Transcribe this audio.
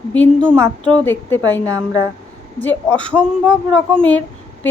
বিন্দু মাত্রও দেখতে পাই না আমরা, যে অসম্ভব রকমের।